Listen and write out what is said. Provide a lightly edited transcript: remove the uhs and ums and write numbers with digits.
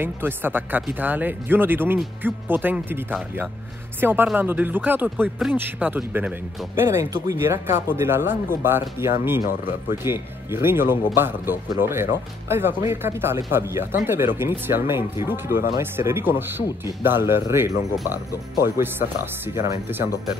Benevento è stata capitale di uno dei domini più potenti d'Italia. Stiamo parlando del Ducato e poi Principato di Benevento. Benevento quindi era a capo della Langobardia Minor, poiché il regno longobardo, quello vero, aveva come capitale Pavia, tant'è vero che inizialmente i duchi dovevano essere riconosciuti dal re longobardo. Poi questa prassi chiaramente si andò perdendo.